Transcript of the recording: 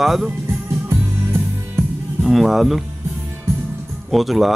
Lado, um lado, outro lado.